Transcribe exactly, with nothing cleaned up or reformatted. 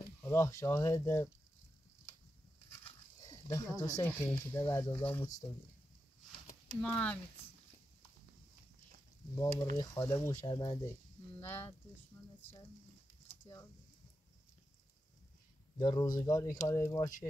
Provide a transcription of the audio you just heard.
خدا شاهد. دخل تو سه کنیم که در بعد از آن مستوی. ما همید. ما مری خالمون شرمنده. نه دشمنت شرمنده. در روزگار کار ما چه؟